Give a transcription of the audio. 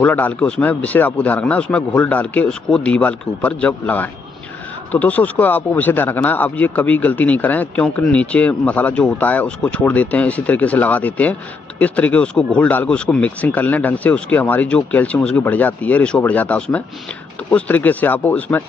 घोला डाल के उसमें विशेष आपको ध्यान रखना है, उसमें घोल डाल के उसको दीवार के ऊपर जब लगाएं तो दोस्तों उसको आपको विशेष ध्यान रखना है, आप ये कभी गलती नहीं करें, क्योंकि नीचे मसाला जो होता है उसको छोड़ देते हैं, इसी तरीके से लगा देते हैं। तो इस तरीके उसको घोल डाल के उसको मिक्सिंग कर लें ढंग से, उसकी हमारी जो कैल्शियम उसकी बढ़ जाती है, रेशो बढ़ जाता है उसमें। तो उस तरीके से आप उसमें।